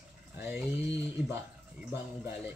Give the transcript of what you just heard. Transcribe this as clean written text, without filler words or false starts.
Ay iba. Iba ang ugali.